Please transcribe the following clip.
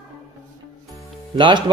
Last.